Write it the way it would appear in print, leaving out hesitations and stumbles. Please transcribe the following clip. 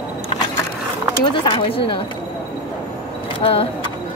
请问这咋回事呢？